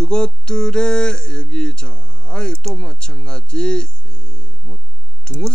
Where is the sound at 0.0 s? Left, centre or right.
Centre.